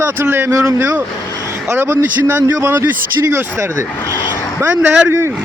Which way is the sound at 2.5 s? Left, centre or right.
Right.